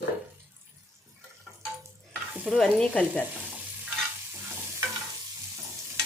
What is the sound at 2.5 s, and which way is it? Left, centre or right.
Speech, centre.